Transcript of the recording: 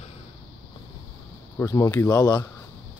Of course, Monkey Lala.